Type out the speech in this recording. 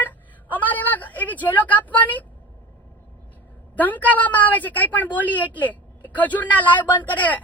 અમારે એવી જેલો કાપવાની ધમકાવવામાં આવે છે. કઈ પણ બોલી એટલે ખજૂરના લાઈવ બંધ કરે.